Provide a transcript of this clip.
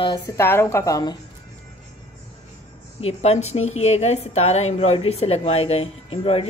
सितारों का काम है। ये पंच नहीं किए गए, सितारा एम्ब्रॉयडरी से लगवाए गए। एम्ब्रॉयडरी।